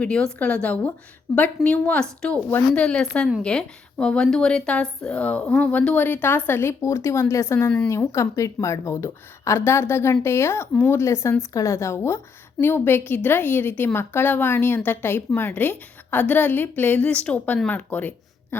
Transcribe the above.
ವಿಡಿಯೋಸ್ಗಳದಾವು. But ನೀವು ಅಷ್ಟು ಒಂದು ಲೆಸನ್ಗೆ 1.5 ತಾಸು, 1.5 ತಾಸಲ್ಲಿ ಪೂರ್ತಿ ಒಂದು ಲೆಸನನ್ನು ನೀವು ಕಂಪ್ಲೀಟ್ ಮಾಡ್ಬೋದು. ಅರ್ಧ ಅರ್ಧ ಗಂಟೆಯ ಮೂರು ಲೆಸನ್ಸ್ಗಳದಾವು. ನೀವು ಬೇಕಿದ್ರೆ ಈ ರೀತಿ ಮಕ್ಕಳ ವಾಣಿ ಅಂತ ಟೈಪ್ ಮಾಡಿರಿ, ಅದರಲ್ಲಿ ಪ್ಲೇಲಿಸ್ಟ್ ಓಪನ್ ಮಾಡ್ಕೊರಿ.